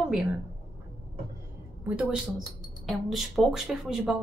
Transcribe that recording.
Combina. Muito gostoso. É um dos poucos perfumes de baunilha.